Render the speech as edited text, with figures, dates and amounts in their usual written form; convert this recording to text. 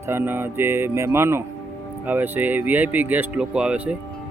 જે મહેમાનો આવે છે, એ વીઆઈપી ગેસ્ટ લોકો આવે છે.